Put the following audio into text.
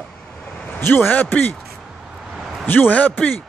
You happy? You happy?